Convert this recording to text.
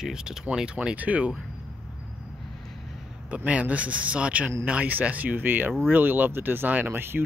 To 2022. But man, this is such a nice SUV. I really love the design. I'm a huge